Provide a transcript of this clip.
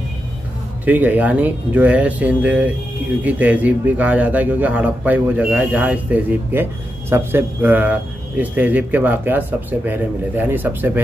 ठीक है, यानी जो है सिंध की तहज़ीब भी कहा जाता है क्योंकि हड़प्पा ही वो जगह है जहाँ इस तहज़ीब के वाक़यात सबसे पहले मिले थे, यानी सबसे पहले।